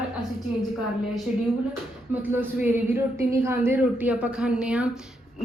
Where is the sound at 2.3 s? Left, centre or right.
Centre.